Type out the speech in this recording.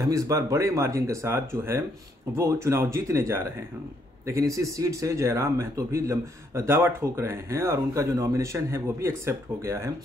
हम इस बार बड़े मार्जिन के साथ जो है वो चुनाव जीतने जा रहे हैं। लेकिन इसी सीट से जयराम महतो भी दावा ठोक रहे हैं और उनका जो नॉमिनेशन है वो भी एक्सेप्ट हो गया है।